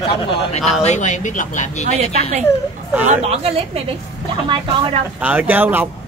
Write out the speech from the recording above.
Xong rồi. Mày tắt máy quay biết Lộc làm gì. Thôi giờ tắt đi. Thôi bỏ cái clip này đi, chứ không ai coi đâu. Ờ chứ không Lộc.